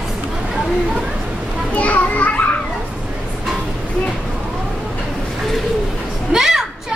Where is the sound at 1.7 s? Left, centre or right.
Left.